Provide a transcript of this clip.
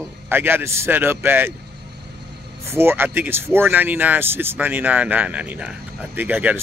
I got it set up at 4, I think it's $4.99, $6.99, $9.99. I think I got it